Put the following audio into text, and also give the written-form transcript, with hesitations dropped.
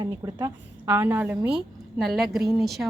தண்ணி கொடுத்தா ஆனாலுமே நல்லா க்ரீனிஷாக.